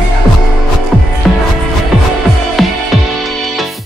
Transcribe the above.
(no speech)